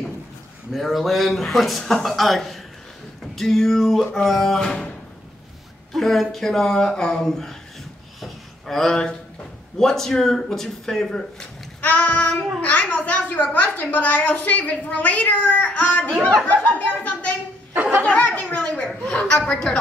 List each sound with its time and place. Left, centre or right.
0.7 s speech: centre
5.9 s speech: centre
8.2 s a sound: centre
9.8 s speech: centre
11.8 s a woman's voice: left